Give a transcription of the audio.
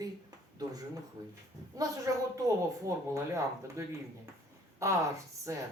Довжину хвилі. У нас вже готова формула лямбда дорівнює HC.